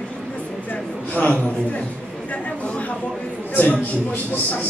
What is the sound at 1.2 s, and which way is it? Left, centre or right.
Speech, left.